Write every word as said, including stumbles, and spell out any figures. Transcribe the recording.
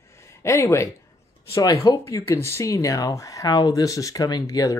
Anyway, so I hope you can see now how this is coming together.